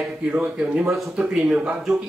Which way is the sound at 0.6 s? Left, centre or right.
Right.